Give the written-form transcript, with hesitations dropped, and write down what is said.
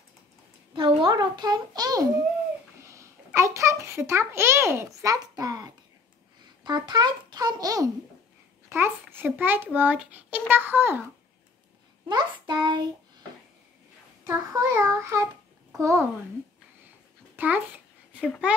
The water came in. "I can't stop it," said Dad. The tide came in. Dad's spade was in the hole. Next day, the hole had gone. Dad's spade.